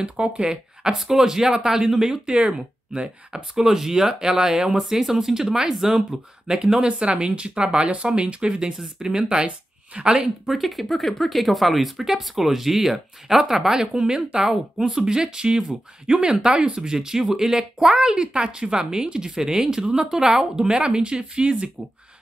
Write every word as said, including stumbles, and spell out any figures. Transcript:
Qualquer. A psicologia, ela tá ali no meio termo, né? A psicologia, ela é uma ciência no sentido mais amplo, né? Que não necessariamente trabalha somente com evidências experimentais. Além, por que, por que, por que que eu falo isso? Porque a psicologia, ela trabalha com o mental, com o subjetivo. E o mental e o subjetivo, ele é qualitativamente diferente do natural, do meramente físico.